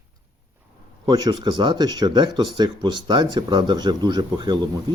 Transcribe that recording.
Хочу сказати, що дехто з цих повстанців, правда, вже в дуже похилому віці,